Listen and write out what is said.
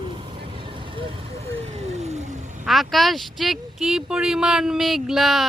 আকাশ যে কি পরিমাণ মেঘলা।